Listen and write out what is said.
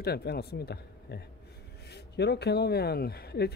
때는 빼놓습니다. 예. 이렇게 놓으면 1.